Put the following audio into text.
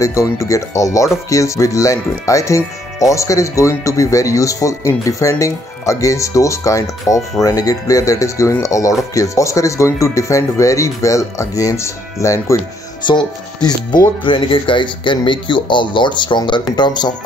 Is going to get a lot of kills with Lanquin. I think Oscar is going to be very useful in defending against those kind of renegade player that is giving a lot of kills. Oscar is going to defend very well against Lanquin. So these both renegade guys can make you a lot stronger in terms of